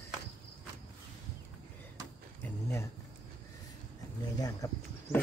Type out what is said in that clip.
อันนี้เนื้อย่างครับ